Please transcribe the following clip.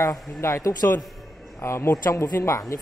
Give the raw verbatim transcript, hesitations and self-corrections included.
Hyundai Tucson, à, một trong bốn phiên bản.